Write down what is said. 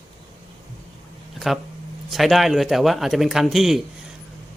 นะครับ ใช้ได้เลยแต่ว่าอาจจะเป็นคันที่